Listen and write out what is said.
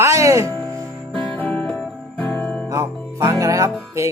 เอาฟังกันนะครับ เพลง